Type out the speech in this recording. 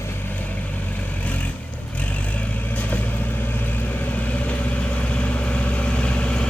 (no speech)